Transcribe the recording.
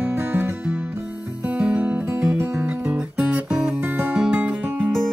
(no speech)